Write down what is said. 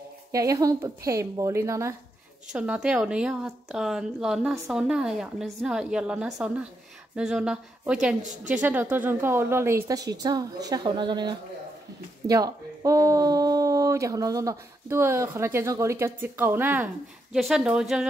Giờ em không phèm bộ lên nó nè. Số nó theo nữa lò na sau na vậy nó giờ lò na sau na nó rồi nó ôi chẳng chỉ sao đầu tôi dùng có lo lì ta chỉ cho sao hậu nó rồi này giờ ô giờ hậu nó rồi nó đua khả năng chơi rồi có đi cho chị cầu nè giờ sao đầu cho.